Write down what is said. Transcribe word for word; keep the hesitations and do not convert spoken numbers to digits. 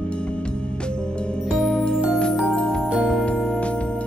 (no speech)